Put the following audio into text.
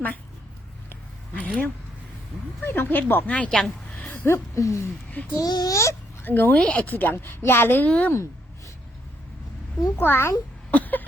มา มาเร็วๆโอ้ยน้องเพชรบอกง่ายจังฮึบ จี โง้ยไอ้ทีหลัง อย่าลืม หกวน。